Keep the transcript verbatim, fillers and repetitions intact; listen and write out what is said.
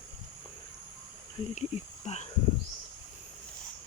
Maliliit pa.